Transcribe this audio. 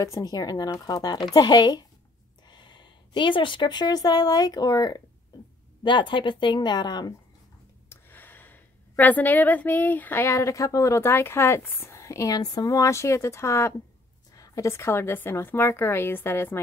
In here, and then I'll call that a day. These are scriptures that I like, or that type of thing that resonated with me. I added a couple little die cuts and some washi at the top. I just colored this in with marker. I used that as my